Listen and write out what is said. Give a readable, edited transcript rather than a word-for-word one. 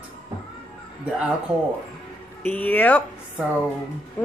The alcohol. Yep. So.